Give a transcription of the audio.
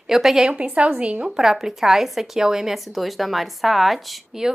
Eu peguei um pincelzinho para aplicar, esse aqui é o MS2 da Mari Saad, e eu